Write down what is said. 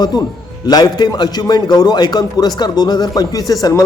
Life time achievement गौरव icon पुरस्कार 2025चे सन्मान.